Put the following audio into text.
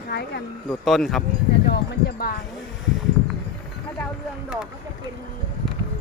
คล้ายกัน ดูต้นครับ แต่ดอกมันจะบาง ถ้าดาวเรืองดอกก็จะเป็น